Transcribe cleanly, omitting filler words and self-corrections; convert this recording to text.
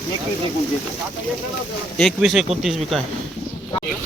21 29. 21 29 B काय.